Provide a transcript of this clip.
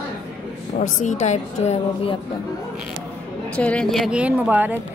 और सी टाइप जो है वो भी आपका। चलें जी, अगेन मुबारक।